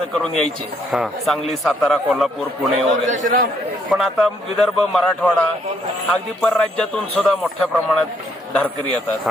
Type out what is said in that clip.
करून यायचे, सांगली, सातारा, कोल्हापूर, पुणे वगैरे. पण आता विदर्भ, मराठवाडा, अगदी परराज्यातून सुद्धा मोठ्या प्रमाणात धारकरी येतात.